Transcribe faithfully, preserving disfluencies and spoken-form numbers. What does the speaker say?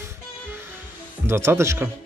Двадцаточка.